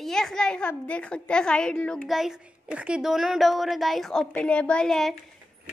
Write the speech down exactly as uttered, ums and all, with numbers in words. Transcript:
ये गाइस आप देख सकते हैं side look guys, इसकी दोनों door guys openable है।